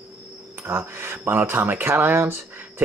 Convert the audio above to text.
Monatomic cations.